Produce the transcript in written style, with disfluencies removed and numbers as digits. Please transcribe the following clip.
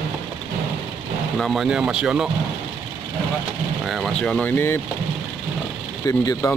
Namanya Mas Yono. Nah, Mas Yono ini tim kita.